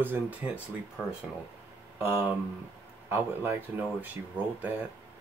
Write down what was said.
Was intensely personal. I would like to know if she wrote that.